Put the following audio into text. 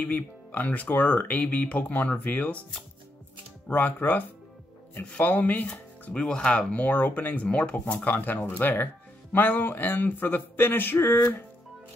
AV underscore or AV Pokemon Reveals, Rockruff, and follow me because we will have more openings and more Pokemon content over there. Milo, and for the finisher,